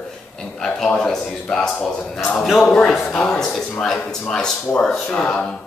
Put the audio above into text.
And I apologize to use basketball as an analogy. No worries, no worries. It's my sport. Sure.